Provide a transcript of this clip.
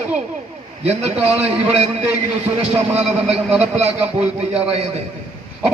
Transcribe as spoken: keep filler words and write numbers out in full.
എന്നിട്ടാണ് ഇവിടെ എന്തെങ്കിലും സുരക്ഷാ മാനദണ്ഡങ്ങൾ നടപ്പിലാക്കാൻ പോലും തയ്യാറായത്.